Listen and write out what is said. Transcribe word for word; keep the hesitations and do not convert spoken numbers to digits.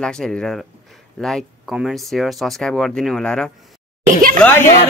लाग्छ हेरेर like, comment, share, subscribe गरिदिनु होला र।